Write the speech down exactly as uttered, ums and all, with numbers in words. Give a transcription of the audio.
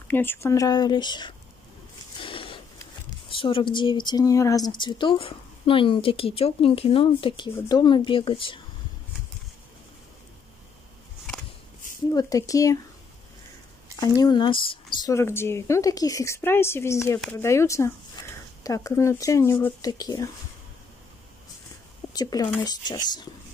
Мне очень понравились. сорок девять. Они разных цветов. Но они не такие тепленькие, но такие вот дома бегать. И вот такие они у нас сорок девять. Ну, такие в фикс прайсе везде продаются. Так, и внутри они вот такие. Утепленные сейчас.